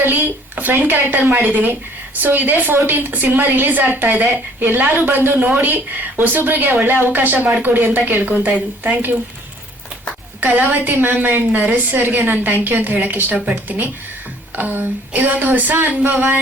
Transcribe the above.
ಅಲ್ಲಿ friend character ಮಾಡಿದ್ದೀನಿ. So ಇದೇ 14th cinema release ಆಗ್ತಾ ಇದೆ. ಎಲ್ಲಾರು ಬಂದು ನೋಡಿ, ಹೊಸಬ್ರಿಗೆ ಒಳ್ಳೆ ಅವಕಾಶ ಮಾಡಿಕೊಡಿ ಅಂತ ಕೇಳ್ಕೊಂತಾ ಇದ್ದೀನಿ. Thank you. Kalavati ma'am and Naresh ಸರ್ಗೆ ನಾನು thank you ಅಂತ ಹೇಳಕ್ ಇಷ್ಟಪಡ್ತೀನಿ. ಇದೊಂದು ಹೊಸ ಅನುಭವ.